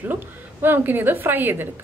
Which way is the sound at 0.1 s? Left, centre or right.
Right.